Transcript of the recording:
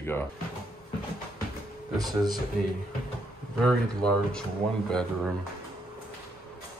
Go. This is a very large one bedroom.